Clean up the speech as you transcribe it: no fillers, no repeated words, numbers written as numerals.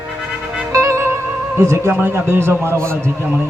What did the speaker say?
એ જગ્યા મળે ત્યાં બેસી જાઓ, મારા વાળા જગ્યા મળે.